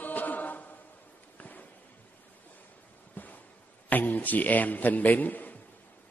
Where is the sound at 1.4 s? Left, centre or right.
Left.